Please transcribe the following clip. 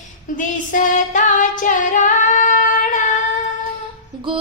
दिसता चरण.